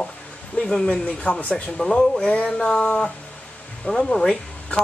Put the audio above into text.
Leave them in the comment section below, and remember, rate,